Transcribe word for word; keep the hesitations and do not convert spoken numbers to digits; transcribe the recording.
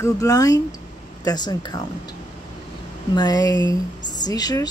Blind doesn't count. My seizures.